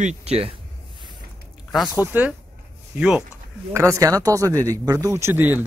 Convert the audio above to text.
2. Расход i yo'q. Краска ni toza dedik. 1.3 deyildi.